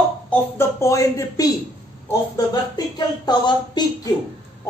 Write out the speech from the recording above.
Of the point P of the vertical tower PQ.